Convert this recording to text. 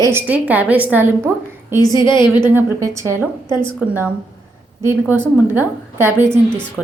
Tasty cabbage తాలింపు ఈజీగా ఏ విధంగా ప్రిపేర్ చేయాలో తెలుసుకుందాం. దీనికోసం ముందుగా క్యాబేజీని తీసుకొని.